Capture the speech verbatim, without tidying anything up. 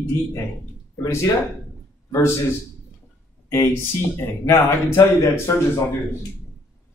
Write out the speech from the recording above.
D A. Everybody see that? Versus A C A. Now, I can tell you that surgeons don't do this.